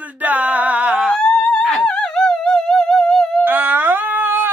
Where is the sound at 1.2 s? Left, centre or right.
Centre.